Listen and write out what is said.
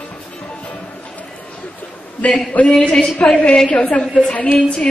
네, 오늘 제18회 경상북도 장애인 체육